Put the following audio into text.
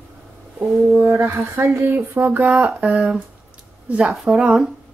وراح اخلي فوقه زعفران.